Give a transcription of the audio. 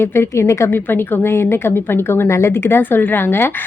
பேருக்கு எண்ணெய் கம்மி பண்ணிக்கோங்க, எண்ணெய் கம்மி பண்ணிக்கோங்க, நல்லதுக்கு தான் சொல்கிறாங்க.